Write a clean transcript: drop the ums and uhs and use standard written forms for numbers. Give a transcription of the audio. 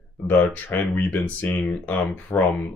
The trend we've been seeing from